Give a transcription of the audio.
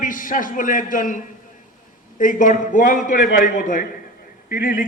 বিশ্বাস বলে একজন, এই গোয়ালতোড়ে বাড়ি বোধ হয়, তিনি।